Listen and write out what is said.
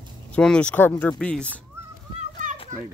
It's one of those carpenter bees. There you go.